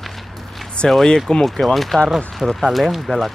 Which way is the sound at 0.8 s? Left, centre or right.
Centre.